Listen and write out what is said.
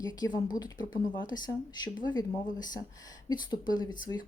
Які вам будуть пропонуватися, щоб ви відмовилися, відступили від своїх.